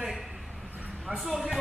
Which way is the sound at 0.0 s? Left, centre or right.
Centre.